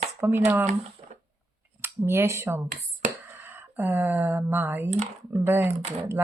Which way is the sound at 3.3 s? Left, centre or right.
Right.